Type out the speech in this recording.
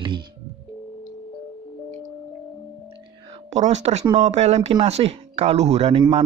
Para tresna PLM kinasih, kaluhuraning.